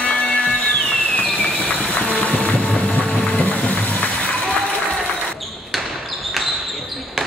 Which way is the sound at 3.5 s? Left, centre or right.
Left.